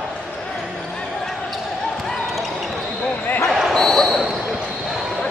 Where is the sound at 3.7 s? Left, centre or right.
Centre.